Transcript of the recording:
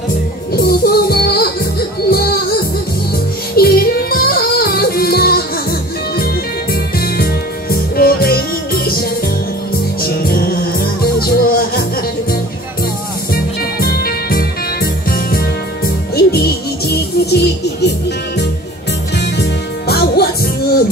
雾茫茫，云茫茫，我为你向南转。你的荆棘把我刺。